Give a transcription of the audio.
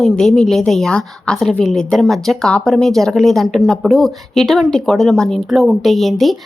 ఇదేమీ లేదయ్యా, అసలు వీళ్ళిద్దరి మధ్య కాపురమే జరగలేదంటున్నప్పుడు ఇటువంటి కోడలు మన ఇంట్లో ఉంటే ఏంది?